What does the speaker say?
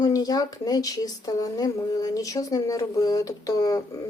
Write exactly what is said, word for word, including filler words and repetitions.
Ніяк не чистила, не мила, нічого з ним не робила. Тобто.